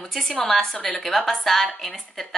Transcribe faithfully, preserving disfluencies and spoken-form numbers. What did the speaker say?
Muchísimo más sobre lo que va a pasar en este certamen.